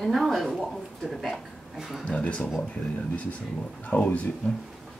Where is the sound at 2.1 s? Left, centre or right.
Left.